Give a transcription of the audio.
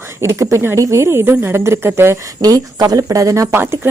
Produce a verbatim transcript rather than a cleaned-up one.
இதுக்கு பின்னாடி வேற ஏதோ நடந்திருக்கத, நீ கவலைப்படாத, நான் பாத்துக்கிறேன்.